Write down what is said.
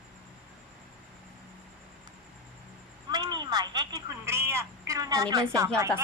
ไม่มีหมายเลขที่คุณเรียกกรุณา อันนี้เป็นเสียงที่ออกจาก